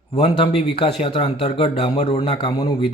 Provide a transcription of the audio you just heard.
વનથંભી વિકાસ યાત્રા અંતર્ગત ડામર રોડના કામોનું.